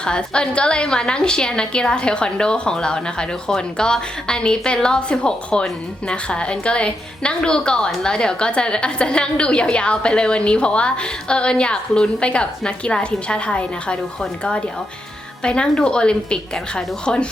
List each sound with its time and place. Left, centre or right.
0.0 s a woman's voice: centre